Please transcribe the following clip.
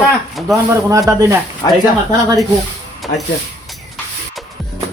আমি দোকান পরে কোনো আড্ডা দিই না। আচ্ছা। আমার তাড়াতাড়ি খুব। আচ্ছা।